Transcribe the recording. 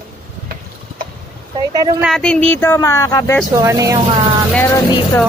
So itanong natin dito mga kabesh kung ano yung meron dito.